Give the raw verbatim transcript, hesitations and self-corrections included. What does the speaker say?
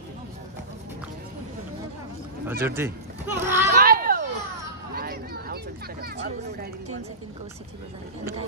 हजुर दी। तिन सेकेन्डको सिटी बजायो।